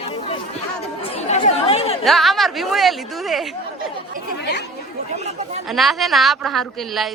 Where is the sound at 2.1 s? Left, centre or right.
Centre.